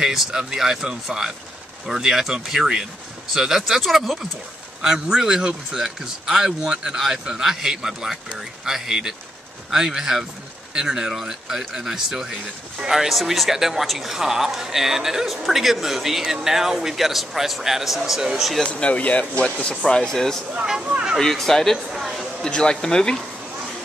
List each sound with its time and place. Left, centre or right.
0.0 s a man's voice: centre
18.7 s speech: left
19.8 s speech: centre
20.6 s a man's voice: centre
21.2 s speech: centre
22.4 s speech: centre